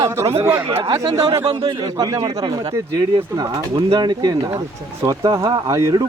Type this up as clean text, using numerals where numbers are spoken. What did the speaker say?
ಪ್ರಮುಖವಾಗಿ ಹಾಸನದವರೇ ಬಂದು ಇಲ್ಲಿ ಸ್ಪರ್ಧೆ ಮಾಡ್ತಾರಲ್ಲ. ಮತ್ತೆ ಜೆಡಿಎಸ್ ನ ಹೊಂದಾಣಿಕೆಯನ್ನ ಸ್ವತಃ ಆ ಎರಡು.